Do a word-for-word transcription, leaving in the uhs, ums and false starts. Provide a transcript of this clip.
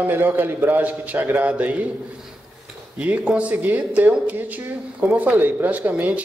A melhor calibragem que te agrada aí e conseguir ter um kit, como eu falei, praticamente.